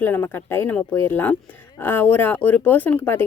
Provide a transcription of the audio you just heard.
நம்ம கட்டாயி நம்ம போயிடலாம். ஒரு பர்சனுக்கு பார்த்திங்கன்னா.